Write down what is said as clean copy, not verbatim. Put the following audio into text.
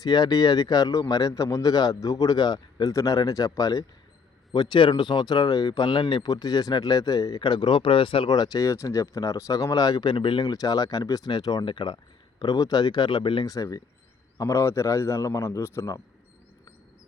CRDA అధికారులు మరింత ముందుగా దూకుడుగా వెళ్తున్నారని చెప్పాలి. వచ్చే 2 సంవత్సరాలు ఈ పనులన్నీ పూర్తి చేసినట్లయితే ఇక్కడ గృహప్రవేశాలు కూడా చేయవచ్చని చెప్తున్నారు. సగంలో ఆగిపోయిన బిల్డింగ్లు చాలా కనిపిస్తున్నాయి చూడండి. ఇక్కడ ప్రభుత్వ అధికారుల బిల్డింగ్స్ అవి అమరావతి రాజధానిలో మనం చూస్తున్నాం.